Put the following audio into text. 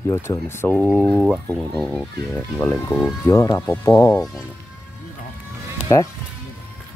Ya aja nesu aku ngono biyen welingku. Ya ora apa-apa ngono. Heh?